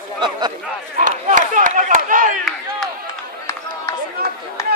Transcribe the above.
Dai, raga, dai!